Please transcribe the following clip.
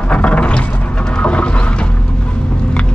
(no speech)